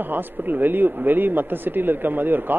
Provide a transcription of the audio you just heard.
Hospital வெளியே மற்ற சிட்டியில் இருக்க மாதிரி ஒரு.